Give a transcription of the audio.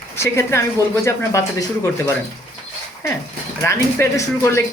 সেক্ষেত্রে আমি বলবো যে আপনার বাচ্চাদের শুরু করতে পারেন। হ্যাঁ, রানিং পেয়ারে শুরু করলে।